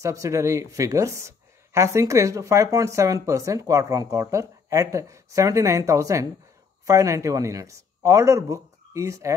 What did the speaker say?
Subsidiary figures has increased 5.7% quarter on quarter at 79,591 units. Order book is at